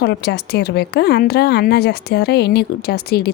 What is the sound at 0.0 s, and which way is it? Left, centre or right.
A woman's voice, left.